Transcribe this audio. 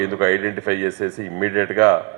ఎందుకు ఐడెంటిఫై చేసేసి ఇమ్మీడియట్గా.